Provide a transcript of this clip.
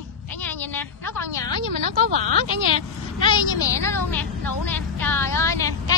Cả nhà nhìn nè, nó còn nhỏ nhưng mà nó có vỏ cả nhà. Nó y như mẹ nó luôn nè, nụ nè, trời ơi nè, cây.